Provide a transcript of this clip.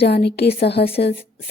Janaki Sahasra.